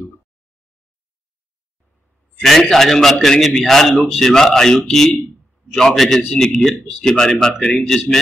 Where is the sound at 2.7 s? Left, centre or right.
Centre.